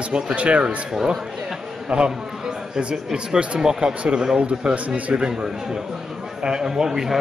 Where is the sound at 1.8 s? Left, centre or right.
Right.